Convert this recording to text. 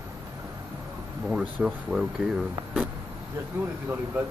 Bon, le surf, ouais, ok. Nous, on était dans les bateaux.